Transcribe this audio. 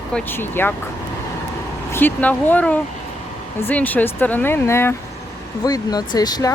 Чи як. Вхід на гору з іншої сторони не видно цей шлях.